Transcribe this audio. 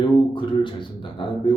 매우 글을 잘 쓴다. 나는 매우.